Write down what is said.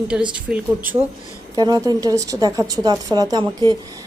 Interest feel করছো, কেন এত ইন্টারেস্ট দেখাচ্ছ দাঁত ফেলাতে? আমাকে।